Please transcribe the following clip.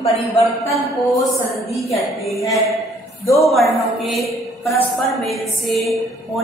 परिवर्तन को संधि कहते हैं। दो वर्णों के परस्पर मेल से।